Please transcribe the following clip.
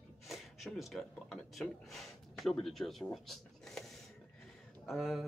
Show me this guy. I mean, show me. Show me the chess rules.